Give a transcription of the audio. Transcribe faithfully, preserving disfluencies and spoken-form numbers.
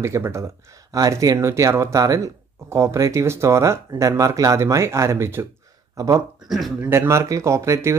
ആരംഭിക്കപ്പെട്ടത്. ആയിരത്തി എണ്ണൂറ്റി അറുപത്തി ആറിൽ കോപ്പറേറ്റീവ് സ്റ്റോർ ഡെൻമാർക്കിൽ ആദ്യമായി ആരംഭിച്ചു. അപ്പം ഡെൻമാർക്കിൽ കോപ്പറേറ്റീവ്.